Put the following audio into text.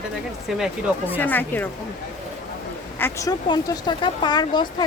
এটা দেখেন, সেম একই রকমই। সেম একই রকম। 150 টাকা পার গজ।